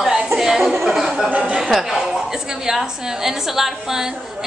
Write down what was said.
It's gonna be awesome, and it's a lot of fun.